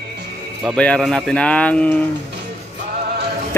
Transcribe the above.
Babayaran natin ng